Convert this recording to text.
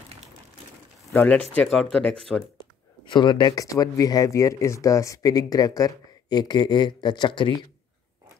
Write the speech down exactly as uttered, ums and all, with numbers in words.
Now let's check out the next one. So the next one we have here is the spinning cracker, aka the chakri.